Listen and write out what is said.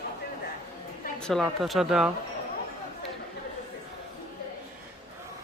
Celá ta řada.